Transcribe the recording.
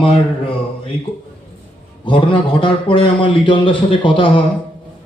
আমার এই ঘটনা ঘটার পরে আমার লিটনদার সাথে কথা হয়।